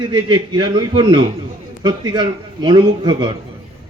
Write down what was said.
যে ক্রীড়া নৈপুণ্য সত্যিকার মনোমুগ্ধকর।